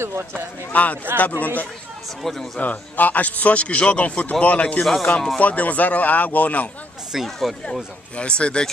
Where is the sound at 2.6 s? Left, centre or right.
Left.